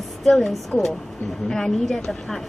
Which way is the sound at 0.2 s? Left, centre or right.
Centre.